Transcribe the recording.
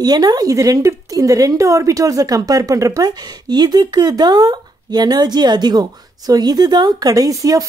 ஏன்னா இந்த ரெண்டு ஆர்பிட்டால்ஸை கம்பேர் பண்ணுறப்ப இதுக்கு தான் எனர்ஜி அதிகம். ஸோ இதுதான் கடைசியாக.